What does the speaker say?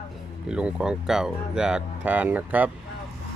พี่ลุงของเก่าอยากทานนะครับ